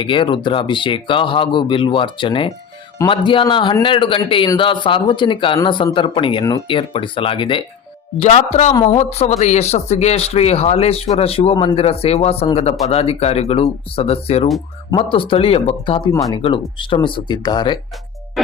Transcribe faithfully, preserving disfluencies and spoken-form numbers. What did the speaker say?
ರುದ್ರಾಭಿಷೇಕ ಹಾಗೂ ಬಿಲ್ವಾರ್ಚನೆ, ಮಧ್ಯಾಹ್ನ ಹನ್ನೆರಡು ಗಂಟೆಯಿಂದ ಸಾರ್ವಜನಿಕ ಅನ್ನ ಸಂತರ್ಪಣೆಯನ್ನು ಏರ್ಪಡಿಸಲಾಗಿದೆ. ಜಾತ್ರಾ ಮಹೋತ್ಸವದ ಯಶಸ್ಸಿಗೆ ಶ್ರೀ ಹಾಲೇಶ್ವರ ಶಿವಮಂದಿರ ಸೇವಾ ಸಂಘದ ಪದಾಧಿಕಾರಿಗಳು, ಸದಸ್ಯರು ಮತ್ತು ಸ್ಥಳೀಯ ಭಕ್ತಾಭಿಮಾನಿಗಳು ಶ್ರಮಿಸುತ್ತಿದ್ದಾರೆ.